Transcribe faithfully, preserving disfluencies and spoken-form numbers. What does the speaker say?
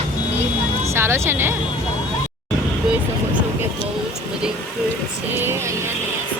સારો છે ને? જોઈ શકો છો કે બહુ જ બધી ભીડ છે અહીંયા.